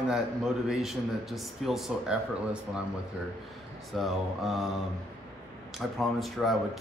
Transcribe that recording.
That motivation that just feels so effortless when I'm with her. So I promised her I would